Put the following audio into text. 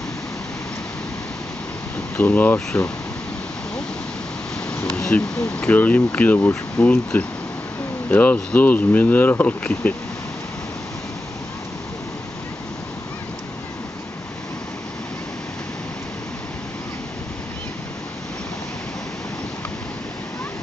To našel. Asi kelímky nebo špunty. Já z minerálky.